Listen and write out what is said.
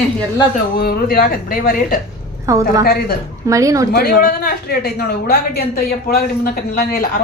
ಎಲ್ಲ ಉರುದಿಳಾಕತ್ ಬಿಡೇವ ರೇಟ್. ಹೌದು. ತರಕಾರಿದು. ಮಳಿ ನೋಡಿ. ಮಳಿ ಒಳಗನ ಅಷ್ಟು ರೇಟ್ ಐತಿ ನೋಡು. ಉಳ್ಳಾಗಡ್ಡಿ ಅಂತ, ಯಪ್ಪ, ಉಳ್ಳಾಗಡ್ಡಿ ಮುಂದಕ್ಕೆ ನಿಲ್ಲಂಗ ಇಲ್ಲ.